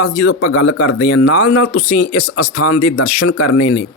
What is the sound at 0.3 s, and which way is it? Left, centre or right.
Speech, left.